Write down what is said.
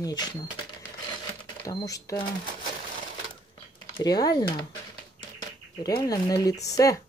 Потому что реально, реально на лице.